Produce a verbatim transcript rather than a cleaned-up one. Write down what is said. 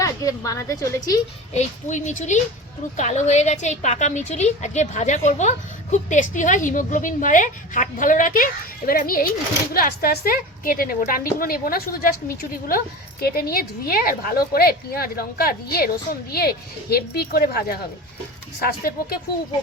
আজকে বানাতে চলেছি এই পুঁই মিচুলি, পুরো কালো হয়ে গেছে এই পাকা মিচুলি, আজকে ভাজা করব। খুব টেস্টি হয়, হিমোগ্লোবিন বাড়ে, হার্ট ভালো রাখে। এবার আমি এই মিচুলিগুলো আস্তে আস্তে কেটে নেবো, ডান্ডিগুলো নেবো না, শুধু জাস্ট মিচুলিগুলো কেটে নিয়ে ধুয়ে আর ভালো করে পেঁয়াজ লঙ্কা দিয়ে রসুন দিয়ে হেভি করে ভাজা হবে। স্বাস্থ্যের পক্ষে খুব উপকার।